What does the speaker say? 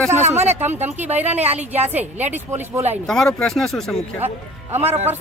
અમને ધમકી બૈરાને આલી ગયા છે, લેડીઝ પોલીસ બોલાવીને. તમારો પ્રશ્ન શું છે મુખ્ય? અમારો.